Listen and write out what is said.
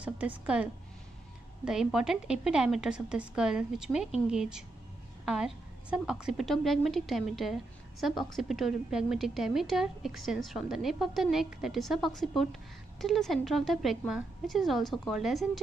Of the skull. The important AP diameters of the skull which may engage are suboccipitobregmatic diameter. Suboccipitobregmatic diameter extends from the nape of the neck, that is subocciput, till the center of the bregma, which is also called as